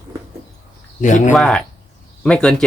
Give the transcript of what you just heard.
เหลือง คิดว่า ไม่เกิน